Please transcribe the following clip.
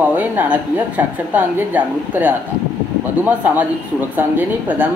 નાણાકીય સાક્ષરતા અંગે જાગૃત કર્યા હતા. વધુમાં સામાજિક સુરક્ષા અંગેની પ્રધાન.